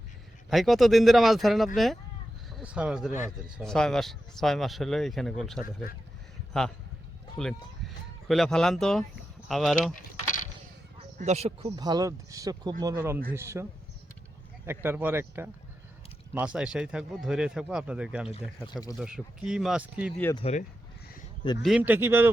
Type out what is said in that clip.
ভাই, কতদিন ধরে মাছ ধরেন আপনি? 6 মাস ধরে মাছ ধরি। 6 মাস। 6 মাস হলো এখানে গোলসা ধরে। হ্যাঁ, খুলেন, খুলে ফালান তো আবারও। দর্শক, খুব ভালো দৃশ্য, খুব মনোরম দৃশ্য। একটার পর একটা মাছ এসেই থাকবো, ধরে থাকবো, আপনাদেরকে আমি দেখা থাকবো। দর্শক, কি মাছ কি দিয়ে ধরে, যে ডিমটা কিভাবে।